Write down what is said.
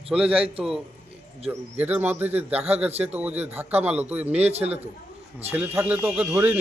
চলে যায়। তো গেটের মধ্যে যে দেখা গেছে, তো ও যে ধাক্কা মারলো, তো মেয়ে ছেলে, তো ছেলে থাকলে তো ওকে ধরেই।